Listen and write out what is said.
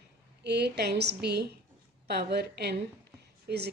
A times b power n is.